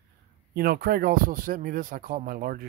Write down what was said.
You know, Craig also sent me this. I call it my largest